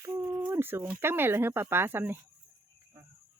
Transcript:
ปูนสูงจักแม่นเหรอเฮ้อป้าป๋าซ้ำนี่